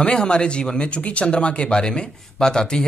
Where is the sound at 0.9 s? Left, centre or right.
Left.